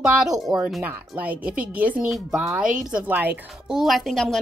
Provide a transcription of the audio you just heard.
Bottle or not. Like, if it gives me vibes of like, oh, I think I'm going